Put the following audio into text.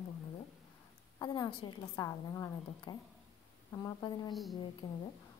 പോകുന്നത്. അതിനാവശ്യമായിട്ടുള്ള സാധനങ്ങളാണ് ഇതൊക്കെ. നമ്മളിപ്പോൾ അതിനു വേണ്ടി ഉപയോഗിക്കുന്നത്.